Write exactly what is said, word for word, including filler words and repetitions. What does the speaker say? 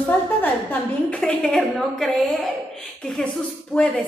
Falta también creer, ¿no? Creer que Jesús puede.